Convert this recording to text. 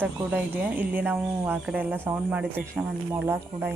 ಕೂಡ ಇದೆ. ಇಲ್ಲಿ ನಾವು ಆ ಕಡೆ ಎಲ್ಲ ಸೌಂಡ್ ಮಾಡಿದ ತಕ್ಷಣ ಒಂದು ಮೊಲ ಕೂಡ.